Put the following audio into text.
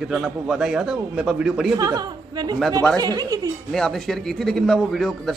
के दौरान आपको वादा याद है? वो मेरे पास वीडियो पड़ी है अभी तक। मैं दोबारा शेयर भी की थी। नहीं, आपने शेयर की थी, लेकिन मैं वो वीडियो।